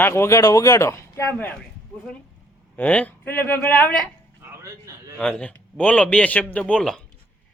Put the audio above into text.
શાક વગાડો વગાડો. ક્યાં મને આવડે? પૂછો ને. હે? એટલે મને આવડે. હા, લે. બોલો, બે શબ્દ બોલો.